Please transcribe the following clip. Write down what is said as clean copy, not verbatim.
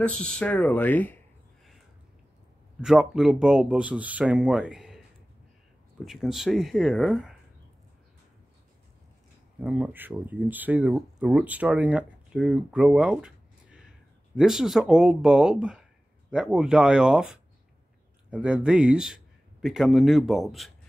Necessarily drop little bulbils the same way, but you can see here, I'm not sure, you can see the root starting to grow out. This is the old bulb that will die off, and then these become the new bulbs.